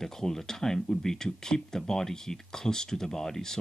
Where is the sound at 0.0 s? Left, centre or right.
Centre.